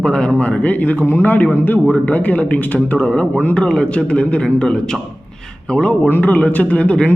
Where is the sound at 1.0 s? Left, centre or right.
Left.